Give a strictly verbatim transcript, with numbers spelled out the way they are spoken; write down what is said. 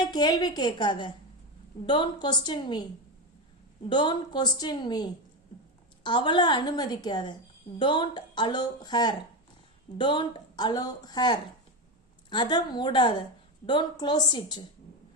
கேள்வி கேட்காத. Don't question me. Don't question me. அவளை அனுமதிக்காத. Don't allow her. Don't allow her. அதை மூடாத. Don't close it.